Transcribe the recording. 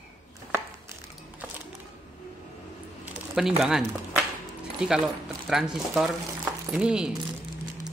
Penimbangan. Jadi kalau transistor ini.